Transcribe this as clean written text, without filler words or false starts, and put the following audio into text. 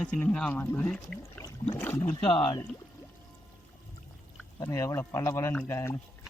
சின்ன சின்ன மாட்டுது. மிருகால் பாருங்க எவ்வளோ பல பலன்னு இருக்காங்கன்னு.